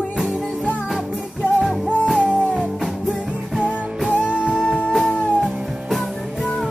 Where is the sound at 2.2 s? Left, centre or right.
Centre.